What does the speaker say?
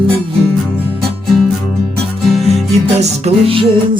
І дасть блаженство.